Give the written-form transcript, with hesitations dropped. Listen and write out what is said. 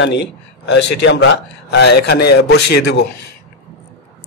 জানি সেটি আমরা এখানে বসিয়ে দেব।